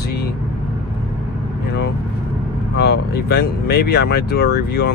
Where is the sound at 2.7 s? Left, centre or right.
Left.